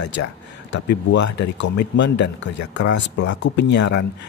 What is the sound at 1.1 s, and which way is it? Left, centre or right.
Speech, left.